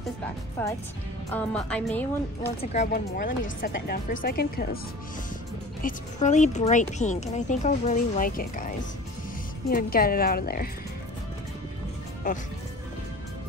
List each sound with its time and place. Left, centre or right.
1.3 s speech: centre
2.6 s a woman's voice: centre
5.8 s a woman's voice: centre